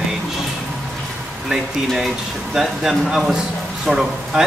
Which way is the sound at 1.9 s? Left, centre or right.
Centre.